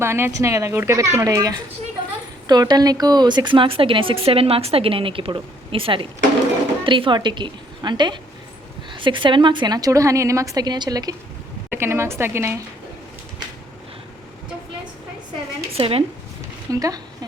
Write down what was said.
బాగానే వచ్చినాయి కదా, ఉడకబెట్టుకున్నాడు ఇక. టోటల్ నీకు 6 మార్క్స్ తగ్గినాయి, 6-7 మార్క్స్ తగ్గినాయి నీకు ఇప్పుడు ఈసారి 340కి. అంటే 6-7 మార్క్స్ ఏనా? చూడు హనీ, ఎన్ని మార్క్స్ తగ్గినాయి చెల్లెకి? ఎన్ని మార్క్స్ తగ్గినాయి? 2 + 5 7. 7. ఇంకా?